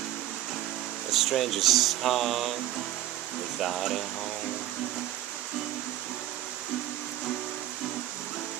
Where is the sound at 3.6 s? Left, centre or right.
Centre.